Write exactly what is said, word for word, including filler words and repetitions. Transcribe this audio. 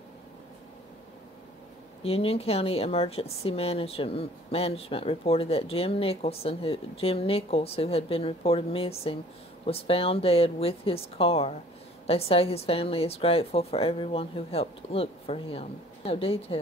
Union County Emergency Management, Management reported that Jim Nicholson, who, Jim Nichols, who had been reported missing, was found dead with his car. They say his family is grateful for everyone who helped look for him. No details.